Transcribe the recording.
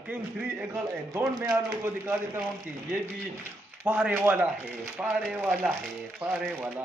King 3 एकल एक मैं आप लोगों को दिखा देता हूँ कि ये भी पारे वाला है, पारे वाला है, पारे वाला।